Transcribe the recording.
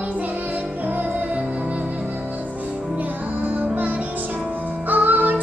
And girls, nobody should.